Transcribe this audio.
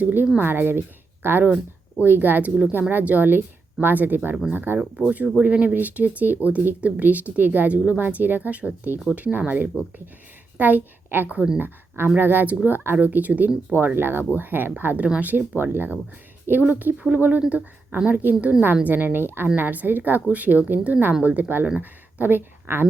গাছগুলি মারা যাবে, কারণ ওই গাছগুলোকে আমরা জলে বাঁচাতে পারবো না, কারণ প্রচুর পরিমাণে বৃষ্টি হচ্ছে। এই অতিরিক্ত বৃষ্টিতে গাছগুলো বাঁচিয়ে রাখা সত্যিই কঠিন আমাদের পক্ষে। তাই এখন না, আমরা গাছগুলো আরও কিছুদিন পর লাগাবো। হ্যাঁ, ভাদ্র মাসের পর লাগাবো। এগুলো কি ফুল বলুন তো? আমার কিন্তু নাম জানা নেই, আর নার্সারির কাকু সেও কিন্তু নাম বলতে পারলো না। তবে আমি।